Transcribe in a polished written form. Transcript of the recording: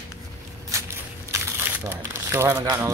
Right, still haven't gotten all